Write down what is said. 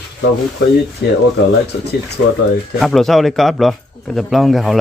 Tao cũng có ít thì ô cả lại chút chít chua rồi. Áp lò sau đi có áp lò cái dập lon cái họ.